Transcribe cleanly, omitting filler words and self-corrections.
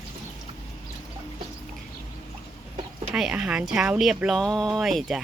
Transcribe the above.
ให้อาหารเช้าเรียบร้อยจ้ะ